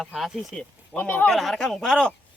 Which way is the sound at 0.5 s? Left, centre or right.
Centre.